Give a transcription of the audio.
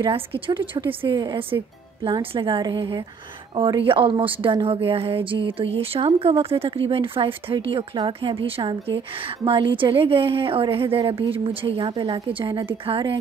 Grass के छोटे छोटे से ऐसे प्लांट्स लगा रहे हैं और ये ऑलमोस्ट डन हो गया है जी। तो ये शाम का वक्त है, तकरीबन 5:30 o'clock है अभी शाम के। माली चले गए हैं और हैदर अभी मुझे यहाँ पे लाके जो है ना दिखा रहे हैं।